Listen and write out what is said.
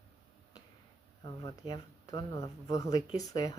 От, я втонула в вуглекислий.